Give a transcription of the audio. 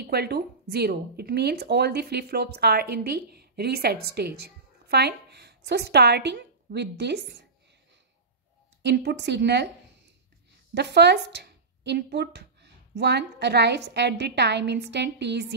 Equal to 0. It means all the flip-flops are in the reset stage. Fine. So starting with this input signal, the first input 1 arrives at the time instant t0.